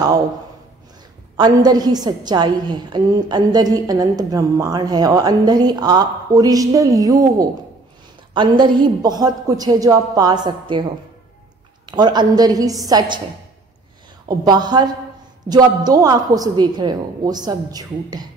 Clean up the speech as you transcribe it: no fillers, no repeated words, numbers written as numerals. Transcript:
आओ, अंदर ही सच्चाई है, अंदर ही अनंत ब्रह्मांड है और अंदर ही आप ओरिजिनल you हो। अंदर ही बहुत कुछ है जो आप पा सकते हो और अंदर ही सच है और बाहर जो आप दो आंखों से देख रहे हो वो सब झूठ है।